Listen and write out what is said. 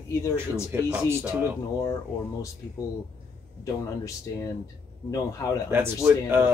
Either it's easy to ignore, or most people don't understand, know how to understand.